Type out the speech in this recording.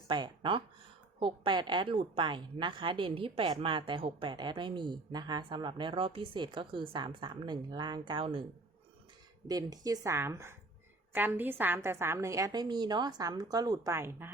68 เนาะ68 แอดหลุดไปนะคะ เด่นที่ 8 มาแต่ 68 แอดไม่มีนะคะสำหรับในรอบพิเศษก็คือ 331 ล่าง 91 เด่นที่ 3 กันที่ 3 แต่ 31 แอดไม่มีเนาะ3ก็หลุดไปนะคะ